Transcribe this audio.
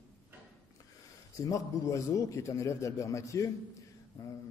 C'est Marc Bouloiseau, qui est un élève d'Albert Mathiez.